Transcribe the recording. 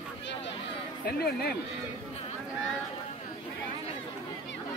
Tell your name.